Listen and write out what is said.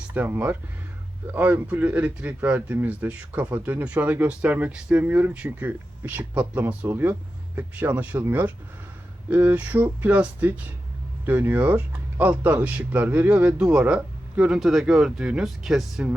Sistem var. Ampulü elektrik verdiğimizde şu kafa dönüyor. Şu anda göstermek istemiyorum çünkü ışık patlaması oluyor. Pek bir şey anlaşılmıyor. Şu plastik dönüyor. Alttan ışıklar veriyor ve duvara görüntüde gördüğünüz kesilme.